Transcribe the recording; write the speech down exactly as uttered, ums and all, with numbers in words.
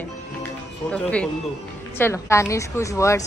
तो फिर चलो दानिश कुछ वर्ड्स।